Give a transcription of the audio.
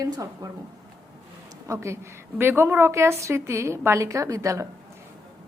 Solve করব। ওকে, বেগম রোকেয়া স্মৃতি বালিকা বিদ্যালয়।